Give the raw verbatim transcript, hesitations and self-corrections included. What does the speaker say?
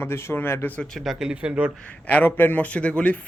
আমাদের showroom address হচ্ছে Dhaka elephant road, aeroplane মসজিদের গলি।